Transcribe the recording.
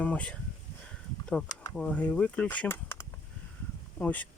Ось. Так, ваги виключимо. Ось.